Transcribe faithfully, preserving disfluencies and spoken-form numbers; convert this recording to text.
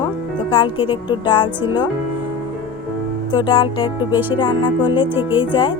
তো কালকের একটু ডাল ছিল, তো ডালটা একটু বেশি রান্না করলে থেকেই যায়।